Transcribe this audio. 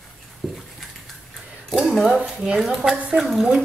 O muffin, ele não pode ser muito